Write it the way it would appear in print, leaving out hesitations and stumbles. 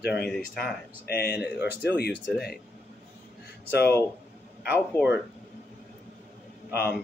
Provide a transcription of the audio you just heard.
During these times and are still used today. So Allport.